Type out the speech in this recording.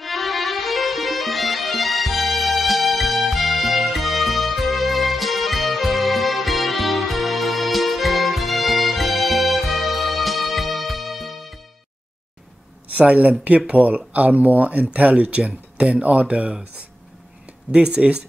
Silent people are more intelligent than others. This is